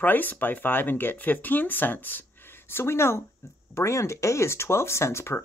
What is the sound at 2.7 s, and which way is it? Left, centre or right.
Speech, left.